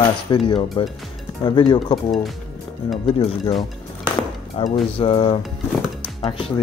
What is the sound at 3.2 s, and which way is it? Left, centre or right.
Speech, left.